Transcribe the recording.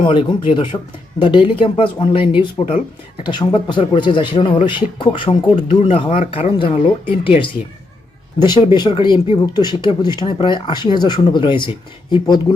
আলাইকুম প্রিয় দর্শক, the daily campus online news portal একটা সংবাদ প্রচার করেছে, যার শিরোনাম হলো শিক্ষক সংকট দূর না হওয়ার কারণ জানালো এনটিআরসিএ। দেশের বেসরকারি এমপিভুক্ত শিক্ষা প্রতিষ্ঠানে প্রায় 80,000 শূন্যপদ রয়েছে। এই পদগুলো।